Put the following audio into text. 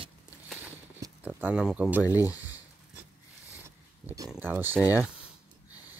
Kita tanam kembali talusnya ya.